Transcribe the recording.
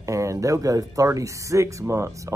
And they'll go 36 months.